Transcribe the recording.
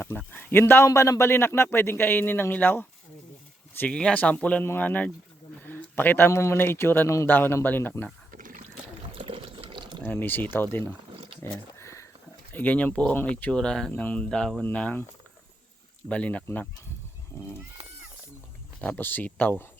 Yung dahon ba ng balinaknak pwedeng kainin ng hilaw? Sige nga, sampulan mo nga, Nard. Pakita mo muna yung itsura ng dahon ng balinaknak. Ayan, may sitaw din, oh. Ayan. Ganyan po ang itsura ng dahon ng balinaknak. Tapos sitaw.